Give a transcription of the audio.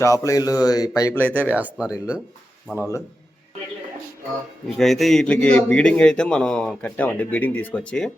షాప్లో వీళ్ళు ఈ పైపులు అయితే వేస్తున్నారు వీళ్ళు మన వాళ్ళు. ఇకైతే వీటికి బీడింగ్ అయితే మనం కట్టామండి, బీడింగ్ తీసుకొచ్చి.